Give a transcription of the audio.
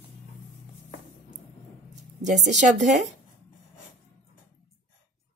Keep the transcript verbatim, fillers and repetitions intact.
जैसे शब्द है।